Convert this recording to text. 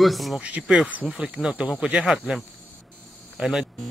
Falou, não, de perfume. Falei que não, tem alguma coisa de errado, lembra? Aí nós.